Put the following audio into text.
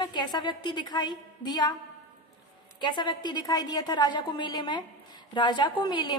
कैसा व्यक्ति दिखाई दिया? कैसा व्यक्ति दिखाई दिया था राजा को मेले में? राजा को मेले।